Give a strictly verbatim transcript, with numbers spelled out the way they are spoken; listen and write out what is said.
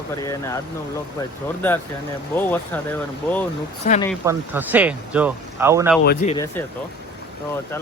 કરીએ અને આજનો વ્લોગ ભાઈ જોરદાર છે અને બહુ વરસાદ આવ્યો અને બહુ નુકસાની પણ થશે જો આવું ને આવું હજી રહેશે તો. તો ચાલો.